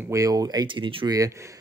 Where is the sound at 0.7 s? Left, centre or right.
Right.